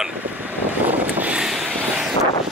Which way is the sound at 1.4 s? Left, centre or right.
Centre.